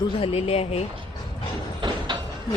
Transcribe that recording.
झालेले आहे.